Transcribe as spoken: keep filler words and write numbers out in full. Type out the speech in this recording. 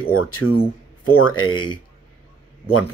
Or two four A one.